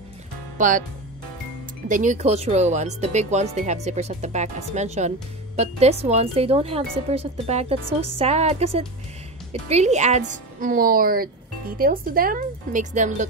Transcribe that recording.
But the new Koushirou ones, the big ones, they have zippers at the back as mentioned. But this ones, they don't have zippers at the back. That's so sad because it really adds more details to them, makes them look